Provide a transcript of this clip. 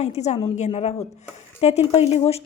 माहिती जाणून घेणार आहोत. त्यातील पहिली गोष्ट.